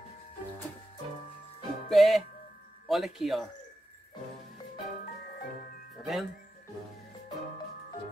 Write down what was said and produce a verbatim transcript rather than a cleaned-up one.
O pé, olha aqui, ó. Tá vendo?